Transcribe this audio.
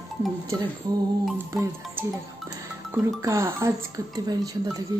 যেটা ঘুম পেয়ে যাচ্ছে এরকম কোনো কাজ করতে পারিনি সন্ধ্যা থেকে।